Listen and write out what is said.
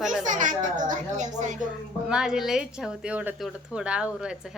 दिसन आता तू घातल्यावर साडी. माझी लय इच्छा होती एवढं तेवढं थोडं आवरायचं.